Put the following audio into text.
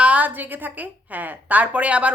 জেগে থাকে। হ্যাঁ, তারপরে আবার।